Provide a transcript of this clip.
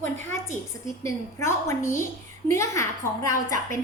วนท่าจีบสักนิดนึง เพราะวันนี้เนื้อหาของเราจะเป็น